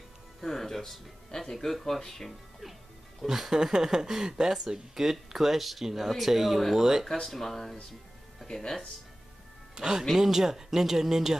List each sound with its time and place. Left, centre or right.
0.4 s speech: centre
3.3 s speech: centre
7.1 s speech: centre
8.4 s music: centre
9.8 s speech: right